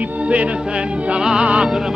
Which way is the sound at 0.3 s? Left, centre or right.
Right.